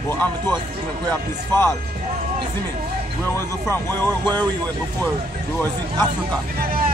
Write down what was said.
But I'm to us, we have this fall. You see me? Where was we from? Where we were before? We was in Africa.